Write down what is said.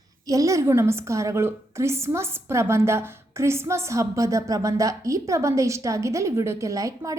ಎಲ್ಲರಿಗೂ ನಮಸ್ಕಾರಗಳು. ಕ್ರಿಸ್ಮಸ್ ಪ್ರಬಂಧ, ಕ್ರಿಸ್ಮಸ್ ಹಬ್ಬದ ಪ್ರಬಂಧ. ಈ ಪ್ರಬಂಧ ಇಷ್ಟ ಆಗಿದ್ದಲ್ಲಿ ವಿಡಿಯೋಕ್ಕೆ ಲೈಕ್ ಮಾಡಿ.